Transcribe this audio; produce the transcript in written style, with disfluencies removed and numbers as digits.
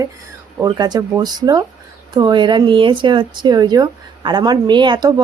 ওর কাছে বসলো। তো এরা নিয়েছে হচ্ছে ওই যে, আর আমার মেয়ে এত।